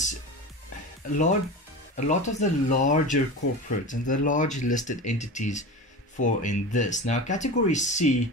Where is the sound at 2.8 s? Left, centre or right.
Left.